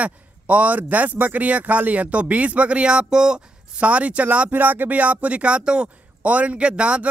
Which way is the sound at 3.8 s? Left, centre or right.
Right.